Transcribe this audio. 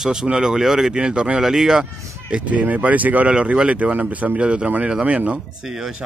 Sos uno de los goleadores que tiene el torneo de la liga. Me parece que ahora los rivales te van a empezar a mirar de otra manera también, ¿no? Sí, hoy ya.